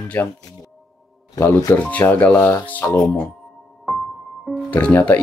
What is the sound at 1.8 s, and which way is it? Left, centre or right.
Speech, left.